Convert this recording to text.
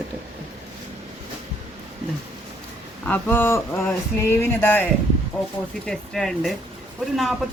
അപ്പോൾ സ്ലീവിന് ഇതാ opposite extra ഉണ്ട്. ഒരു 40.